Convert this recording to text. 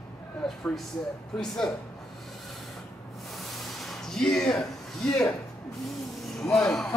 That's preset. Preset. Yeah, yeah. Money.